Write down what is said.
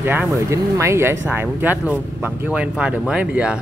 Giá 19 mấy dễ xài muốn chết luôn, bằng cái Wi-Fi đời mới bây giờ.